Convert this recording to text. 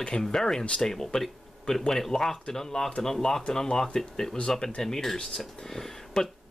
Became very unstable, but when it locked and unlocked and unlocked and unlocked, it was up in 10 meters. But